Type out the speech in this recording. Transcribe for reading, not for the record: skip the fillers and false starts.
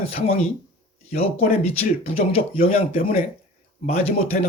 상황이 여권에 미칠 부정적 영향 때문에 마지못해.